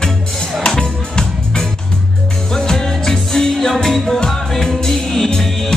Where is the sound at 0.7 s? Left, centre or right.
Centre.